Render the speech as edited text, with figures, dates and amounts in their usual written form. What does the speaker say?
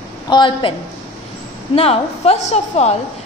Olpen. Now, first of all,